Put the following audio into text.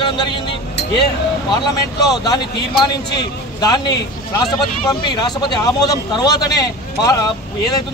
జరిగింది. ఏ పార్లమెంట్లో దాన్ని తీర్మానించి దాన్ని రాష్ట్రపతికి పంపి రాష్ట్రపతి ఆమోదం తర్వాతనే ఏదైతే.